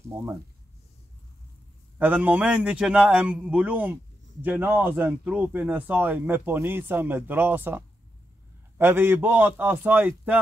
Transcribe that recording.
Moment. Edhe në momentin që na e mbulum xhenazen, trupin e saj me ponica, me drasa, edhe i bëhet asaj.